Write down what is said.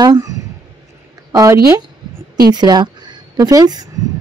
और ये तीसरा। तो फ्रेंड्स।